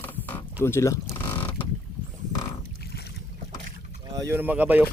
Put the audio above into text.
Doon sila. Yun mga kabayo.